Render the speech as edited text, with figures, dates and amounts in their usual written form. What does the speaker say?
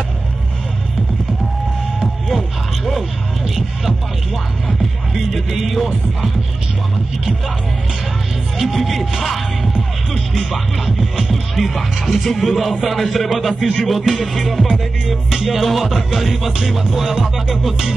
Gangsta Part 1, 2008, Шваба Тики Тас, Скипи бит, ха! Слушни вака, слушни вака. У џунгла да останеш, треба да си животиња. Си нападени МС-ња, нова трака рима снима, твоја лата како зима.